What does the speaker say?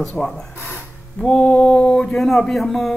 सवाल है वो जो है ना, अभी हम।